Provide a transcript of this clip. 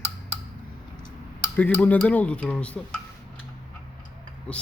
Peki bu neden oldu Turan Usta?